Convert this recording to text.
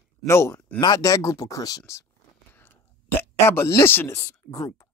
No, not that group of Christians. The abolitionist group.